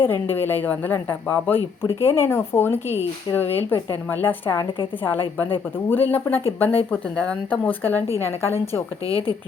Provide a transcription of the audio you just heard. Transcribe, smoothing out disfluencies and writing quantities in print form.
2500 అంట. బాబోయ్, ఇప్పటికే నేను ఫోన్కి 20,000 పెట్టాను. మళ్ళీ ఆ స్టాండ్కి అయితే చాలా ఇబ్బంది అయిపోతుంది. ఊరు వెళ్ళినప్పుడు నాకు ఇబ్బంది అయిపోతుంది. అదంతా మోసుకెళ్ళాలంటే ఈయన వెనకాల నుంచి ఒకటే తిట్లు.